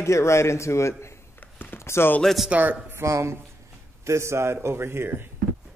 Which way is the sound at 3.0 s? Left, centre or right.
Right.